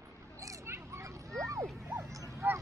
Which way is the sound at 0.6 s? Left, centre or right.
Right.